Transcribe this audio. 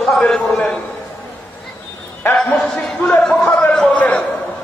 বের করলেন, এক মুষ্টি চুলের বোঝা বের করলেন।